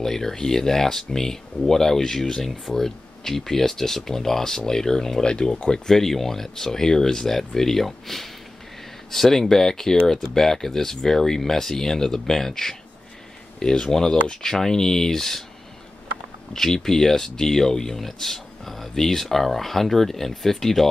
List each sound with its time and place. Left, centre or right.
0.0 s speech: centre
16.5 s speech: centre